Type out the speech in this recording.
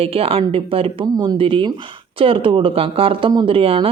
അണ്ടിപ്പരിപ്പും മുന്തിരിയും ചേർത്ത് കൊടുക്കാം. കറുത്ത മുന്തിരിയാണ്.